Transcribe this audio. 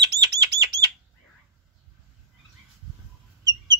(no speech)